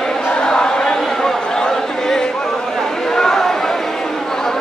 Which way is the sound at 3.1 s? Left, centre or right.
Centre.